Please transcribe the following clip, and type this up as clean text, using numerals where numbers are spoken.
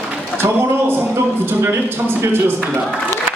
정원오 성동구청장님 참석해 주셨습니다.